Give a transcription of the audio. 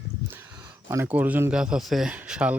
অনেক অর্জুন গাছ আছে, শাল।